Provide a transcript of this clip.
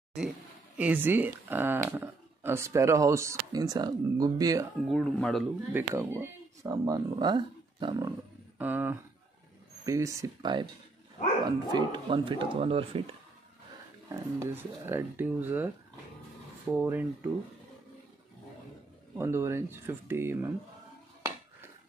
Easy sparrow house means ಗುಬ್ಬಿ ಗೂಡು ಮಾಡಲು ಬೇಕಾಗುವ ಸಾಮಾನುಗಳು. PVC pipe 1 feet, 1 feet ಅಥವಾ 1.5 feet, and this reducer 4 into 1.5 inch, 50 mm.